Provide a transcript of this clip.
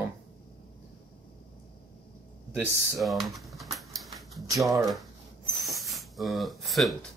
this jar filled.